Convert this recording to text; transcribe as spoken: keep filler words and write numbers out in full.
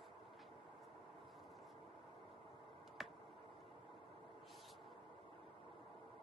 (no speech)